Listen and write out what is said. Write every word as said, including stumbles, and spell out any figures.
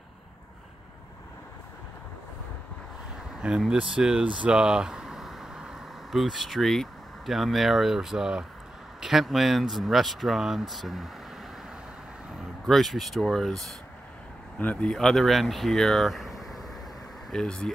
And this is uh, Booth Street. Down there, there's uh, Kentlands and restaurants and uh, grocery stores. And at the other end here is the